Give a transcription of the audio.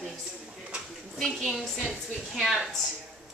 I'm thinking since we can't